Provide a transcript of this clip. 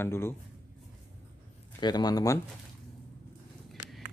Dulu. Oke teman-teman.